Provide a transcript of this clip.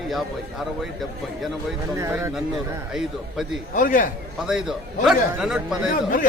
50, 60, 70, 80, 90, 400, 5, 10, 15, 415.